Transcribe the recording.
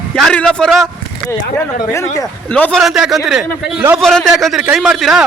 ಯಾರು ಲೋಫರು? ಏನಕ್ಕೆ ಲೋಫರ್ ಅಂತ ಯಾಕಂತೀರಿ? ಲೋಫರ್ ಅಂತ ಯಾಕಂತೀರಿ? ಕೈ ಮಾಡ್ತೀರಾ?